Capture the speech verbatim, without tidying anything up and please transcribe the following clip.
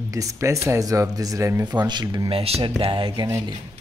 Display size of this Redmi phone should be measured diagonally.